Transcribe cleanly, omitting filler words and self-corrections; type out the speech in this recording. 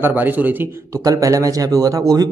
बारिश हो रही थी, तो कल पहला मैच यहाँ पे हुआ था, वो भी।